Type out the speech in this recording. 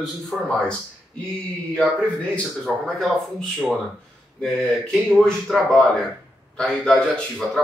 Informais. E a Previdência, pessoal, como é que ela funciona? Quem hoje trabalha, está em idade ativa,